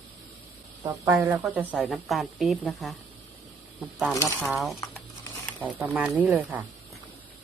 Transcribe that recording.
ต่อไปเราก็จะใส่น้ำตาลปี๊บนะคะ น้ำตาลมะพร้าว ใส่ประมาณนี้เลยค่ะ